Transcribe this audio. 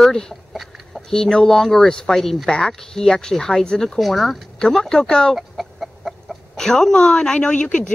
He no longer is fighting back. He actually hides in a corner. Come on, Coco. Come on. I know you could do.